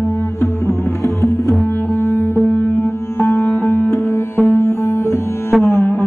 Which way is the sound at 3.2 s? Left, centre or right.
Left.